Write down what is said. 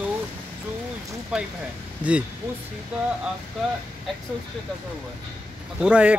तो जो you pipe है जी वो सीधा आपका एक्सल्स पे कसा हुआ है, मतलब पूरा एक।